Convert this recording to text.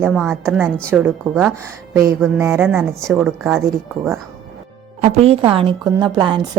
മാത്രം നനച്ചു കൊടുക്കുക, വൈകുന്നേരം നനച്ചു കൊടുക്കാതിരിക്കുക. അപ്പോൾ ഈ കാണിക്കുന്ന പ്ലാന്റ്സ്.